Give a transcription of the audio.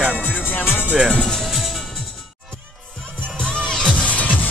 Video camera? Yeah.